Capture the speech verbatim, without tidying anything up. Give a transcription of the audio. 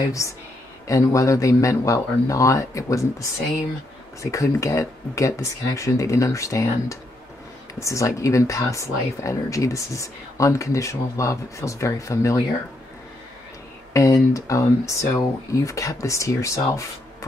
And whether they meant well or not, it wasn't the same because they couldn't get, get this connection. They didn't understand. This is like even past life energy. This is unconditional love. It feels very familiar. And um, so you've kept this to yourself.